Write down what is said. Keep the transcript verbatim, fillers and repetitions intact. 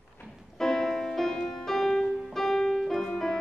(no speech)